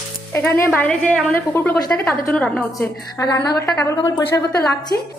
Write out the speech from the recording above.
এখানে বাইরে যে আমাদের কুকুরগুলো বসে থাকে তাদের জন্য রান্না হচ্ছে। আর রান্নাঘরটা কেবল কেবল পরিষ্কার করতে লাগছে।